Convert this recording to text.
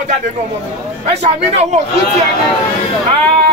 Jáde ní ọmọ mi. Ẹ ṣàmì náà wò kú tiẹ̀ ni.